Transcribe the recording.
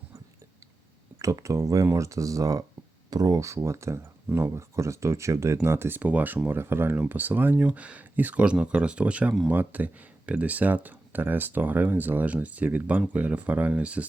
Тобто ви можете запрошувати нових користувачів доєднатись по вашому реферальному посиланню і з кожного користувача мати 50-100 гривень в залежності від банку і реферальної системи.